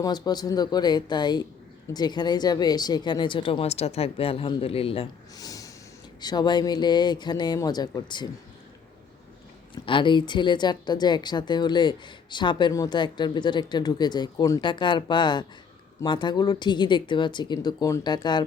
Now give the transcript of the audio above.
মাছ পছন্দ করে, তাই যেখানেই যাবে সেখানে ছোটো মাছটা থাকবে আলহামদুলিল্লাহ। সবাই মিলে এখানে মজা করছে। আর এই ছেলে চারটা যে একসাথে হলে সাপের মতো একটার ভিতরে একটা ঢুকে যায়, কোনটা কার পা, মাথাগুলো ঠিকই দেখতে পাচ্ছি কিন্তু কোনটা কার।